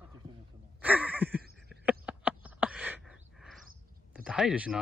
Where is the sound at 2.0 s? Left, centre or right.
Centre.